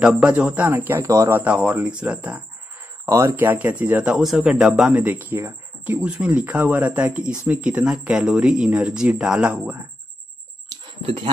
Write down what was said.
डब्बा जो होता है ना, क्या क्या और रहता है, हॉर्लिक्स रहता है और क्या क्या चीज़ रहता है, वो सब का डब्बा में देखिएगा कि उसमें लिखा हुआ रहता है कि इसमें कितना कैलोरी एनर्जी डाला हुआ है। तो ध्यान।